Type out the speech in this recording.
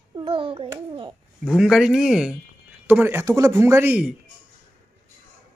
ভুম গাড়ি নিয়ে? তোমার এতগুলো ভুম গাড়ি?